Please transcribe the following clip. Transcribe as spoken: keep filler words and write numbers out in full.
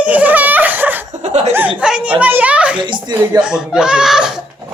Ya isteyerek yapmadım gerçekten.